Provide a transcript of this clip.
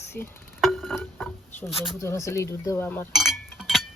সুন্দর বুঝন আছে লিডুর দেওয়া আমার।